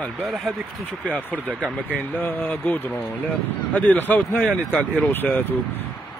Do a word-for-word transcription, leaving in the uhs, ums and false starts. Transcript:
البارح هذه كنت نشوف فيها خرده كاع، ما كاين لا غودرون لا هذه لخاوتنا يعني تاع الايروسات و...